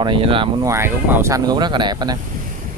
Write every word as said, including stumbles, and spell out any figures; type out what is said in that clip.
Này làm bên ngoài cũng màu xanh cũng rất là đẹp anh em.